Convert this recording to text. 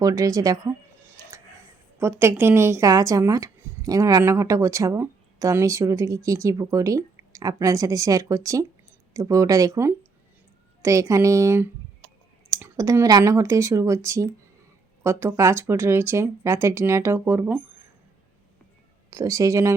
পড়ে রয়েছে দেখো। প্রত্যেক দিন এই কাজ আমার। এখন রান্নাঘরটা গোছাবো। তো আমি শুরু থেকে কী কী করি আপনাদের সাথে শেয়ার করছি, তো পুরোটা দেখুন। তো এখানে প্রথমে রান্নাঘর থেকে শুরু করছি, কত কাজ পড়ে রয়েছে, রাতের ডিনারটাও করব, তো সেই জন্য।